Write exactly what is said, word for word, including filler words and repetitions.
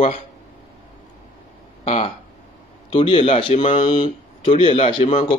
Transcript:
Wa. Torí ẹ̀ la ṣe máa ń torí ẹ̀ la ṣe máa ń kọ́kọ́.